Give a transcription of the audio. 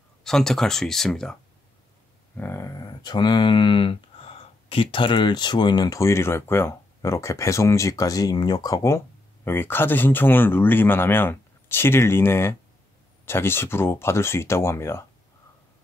선택할 수 있습니다. 저는 기타를 치고 있는 도일이로 했고요. 이렇게 배송지까지 입력하고 여기 카드 신청을 누르기만 하면 7일 이내에 자기 집으로 받을 수 있다고 합니다.